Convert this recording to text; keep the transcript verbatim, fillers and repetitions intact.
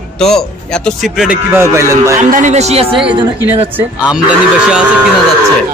তো এত চিপ রেটে কিভাবে পাইলেন ভাই? আমদানি বেশি আছে, এই জন্য কিনে যাচ্ছে। আমদানি বেশি আছে, কিনা যাচ্ছে।